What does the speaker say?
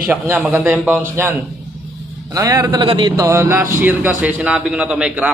Shock niya, maganda yung bounce niyan. Anong nangyari talaga dito, last year kasi sinabi ko na to may crack.